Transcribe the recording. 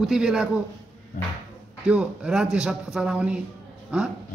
उति बेलाको त्यो राज्य सत्ता चलाउने।